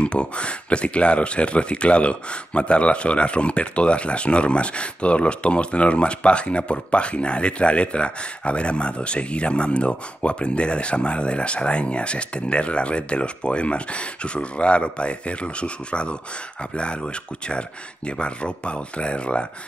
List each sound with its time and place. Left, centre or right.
0.0 s speech: left